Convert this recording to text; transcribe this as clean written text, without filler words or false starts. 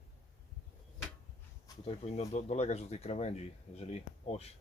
Tutaj powinno dolegać do tej krawędzi, jeżeli oś.